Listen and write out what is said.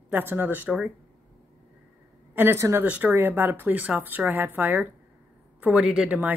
That's another story. And it's another story about a police officer I had fired for what he did to my